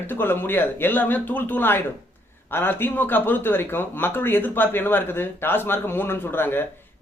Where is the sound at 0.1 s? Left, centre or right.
Left.